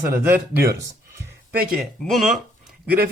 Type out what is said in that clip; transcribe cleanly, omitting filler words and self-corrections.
Diyoruz. Peki bunu grafik